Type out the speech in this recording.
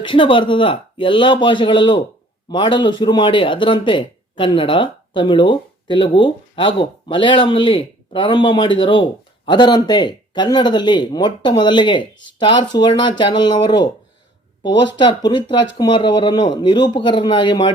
ದಕ್ಷಿಣ ಭಾರತದ ಎಲ್ಲ ಭಾಷೆಗಳಲ್ಲೂ ಮಾಡಲು ಶುರು ಮಾಡಿ, ಅದರಂತೆ ಕನ್ನಡ, ತಮಿಳು, ತೆಲುಗು ಹಾಗೂ ಮಲಯಾಳಂನಲ್ಲಿ ಪ್ರಾರಂಭ ಮಾಡಿದರು. ಅದರಂತೆ ಕನ್ನಡದಲ್ಲಿ ಮೊಟ್ಟ ಮೊದಲಿಗೆ ಸ್ಟಾರ್ ಸುವರ್ಣ ಚಾನೆಲ್ನವರು ಪವರ್ ಸ್ಟಾರ್ ಪುನೀತ್ ರಾಜ್ಕುಮಾರ್ ಅವರನ್ನು ನಿರೂಪಕರನ್ನಾಗಿ ಮಾಡಿ.